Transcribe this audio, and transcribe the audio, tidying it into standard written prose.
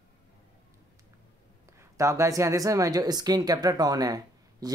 तो आप गाइस यहाँ देख सकते हैं जो screen capture tone है।